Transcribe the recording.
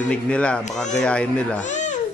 Nila, baka gayahin nila.